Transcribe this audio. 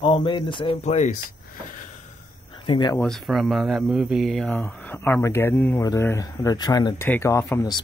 All made in the same place. I think that was from that movie Armageddon, where they're trying to take off from the